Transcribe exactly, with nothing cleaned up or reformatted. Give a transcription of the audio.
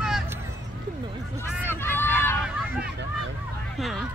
Noises. Hmm.